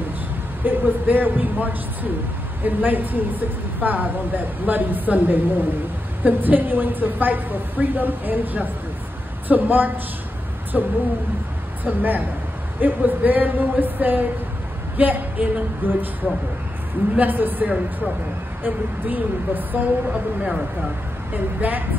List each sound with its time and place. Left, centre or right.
0.7 s speech: right
21.3 s speech: right